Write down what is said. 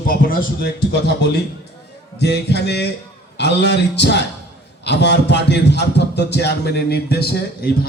পাবো না, শুধু একটি কথা বলি যে এখানে আল্লাহর ইচ্ছায় আমার পার্টির ভারপ্রাপ্ত চেয়ারম্যানের নির্দেশে এই।